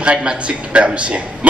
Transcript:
Pragmatique, Père Lucien.